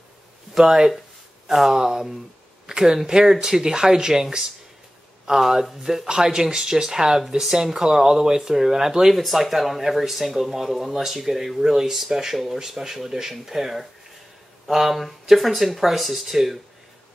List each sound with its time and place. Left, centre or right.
0.6 s speech: centre